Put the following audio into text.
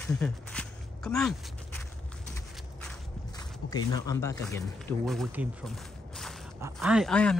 Come on. Okay, now I'm back again to where we came from. I am.